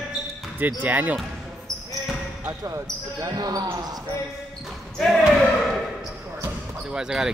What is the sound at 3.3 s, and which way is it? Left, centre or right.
Speech, right.